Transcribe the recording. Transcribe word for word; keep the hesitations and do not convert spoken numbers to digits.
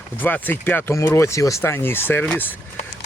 У двадцять п'ятому році останній сервіс.